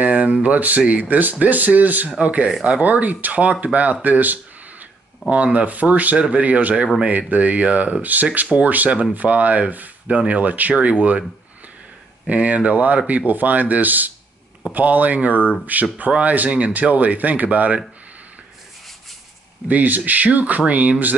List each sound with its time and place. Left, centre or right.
0.0 s speech: right
12.3 s speech: right
19.7 s speech: right